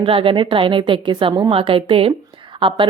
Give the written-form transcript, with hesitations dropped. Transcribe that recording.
రాగానే ట్రైన్ అయితే ఎక్కేసాము. మాకైతే అప్పర్